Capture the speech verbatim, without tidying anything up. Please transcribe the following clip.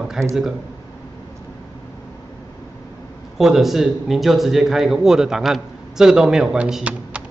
开这个，或者是您就直接开一个 Word 档案，这个都没有关系。